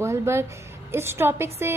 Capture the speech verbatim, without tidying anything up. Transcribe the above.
Kohlberg. इस topic से।